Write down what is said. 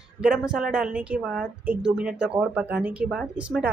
गरम मसाला डालने के बाद 1-2 मिनट तक और पकाने के बाद इसमें डाल।